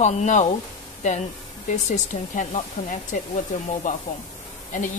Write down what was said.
On no, then this system cannot connect it with your mobile phone. And